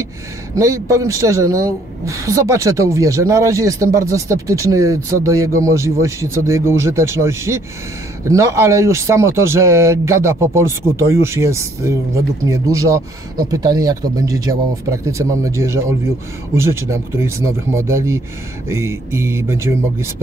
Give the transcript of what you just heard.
No i powiem szczerze, no zobaczę to, uwierzę. Na razie jestem bardzo sceptyczny co do jego możliwości, co do jego użyteczności. No ale już samo to, że gada po polsku, to już jest według mnie dużo. No pytanie, jak to będzie działało w praktyce. Mam nadzieję, że Allview użyczy nam któryś z nowych modeli i będziemy mogli